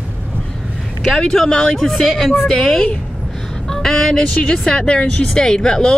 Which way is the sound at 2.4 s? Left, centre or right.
Centre.